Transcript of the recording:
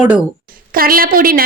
3. Karlapudi.